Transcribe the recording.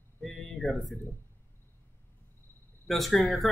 And grab the fibula. No screaming or crying.